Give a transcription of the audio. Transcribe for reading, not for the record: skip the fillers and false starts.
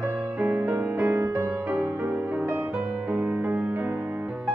(no speech)